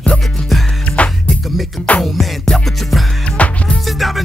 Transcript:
Look at them thighs. It can make a grown man temperature rise. She's diving.